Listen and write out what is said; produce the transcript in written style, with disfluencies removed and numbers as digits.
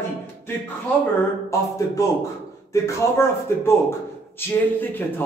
The cover of the book. The cover of the book. جلد کتاب.